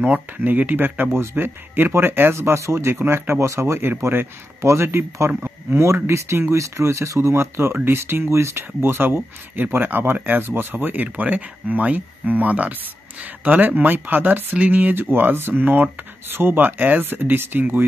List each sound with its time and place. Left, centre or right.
0.0 s speech: right
3.4 s speech: right
17.0 s speech: right